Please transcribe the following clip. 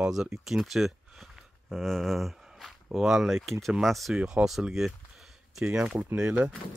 Hozir ikkinchi волна, ikkinchi массовый hosilga kelgan qulupnaylar.